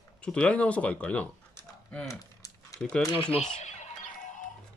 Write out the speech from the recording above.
ちょっとやり直そうか、一回な。うん。一回やり直します。